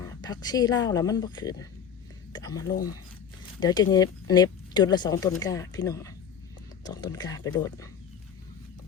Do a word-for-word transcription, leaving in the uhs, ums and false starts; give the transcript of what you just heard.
ผักชีลาวแล้วมันบ่ขึ้น ก็เอามาลง เดี๋ยวจะเน็บเน็บจุดละสองต้นกล้าพี่น้อง สองต้นกล้าไปโดด